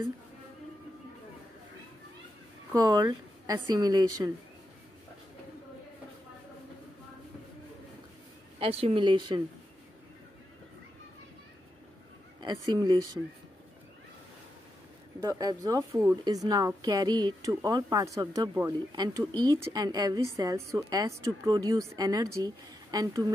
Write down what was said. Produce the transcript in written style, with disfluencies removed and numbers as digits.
Called assimilation. Assimilation. Assimilation. The absorbed food is now carried to all parts of the body and to each and every cell so as to produce energy and to